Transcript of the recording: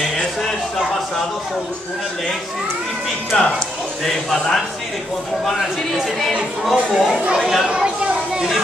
Ese está basado sobre una ley científica de balance y de contrabalance. Ese tiene plomo, oigan, tiene.